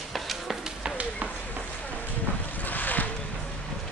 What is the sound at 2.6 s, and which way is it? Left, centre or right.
Boat, left.